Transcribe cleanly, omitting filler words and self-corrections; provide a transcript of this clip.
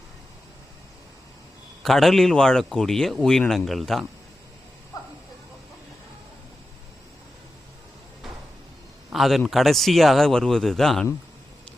கடலில் வாழக்கூடிய உயிரினங்கள்தான். அதன் கடைசியாக வருவதுதான்.